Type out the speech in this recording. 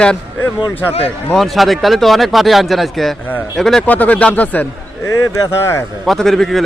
এ মন সাথে। মন সাদেক, তাহলে তো অনেক পাটি আনছেন আজকে। হ্যাঁ। এগুলো কত করে দাম চাচ্ছেন? এ বেচা আছে। কত করে বিক্রি?